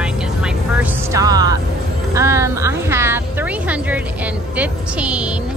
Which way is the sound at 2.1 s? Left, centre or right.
Centre.